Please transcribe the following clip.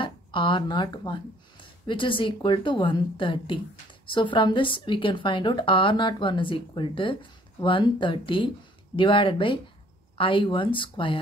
R01, which is equal to 130. So from this we can find out R01 is equal to 130 divided by I1 square.